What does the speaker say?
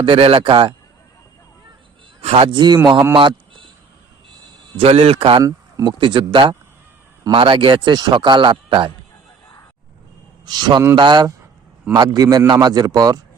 আমাদের এলাকা হাজী মোহাম্মদ জলিল খান মুক্তিযোদ্ধা মারা গিয়েছে সকাল 8টায়, সন্ধ্যার মাগরিবের নামাজের পর।